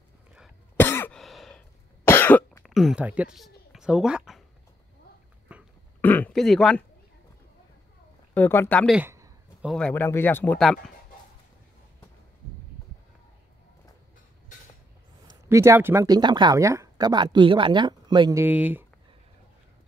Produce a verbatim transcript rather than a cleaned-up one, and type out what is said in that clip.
Thời tiết xấu quá. Cái gì con? Ừ con tắm đi. Bố về bố đăng video xong bố tắm. Video chỉ mang tính tham khảo nhé. Các bạn tùy các bạn nhé. Mình thì.